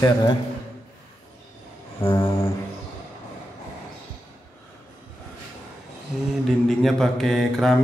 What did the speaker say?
Ya. Nah, ini dindingnya pakai keramik.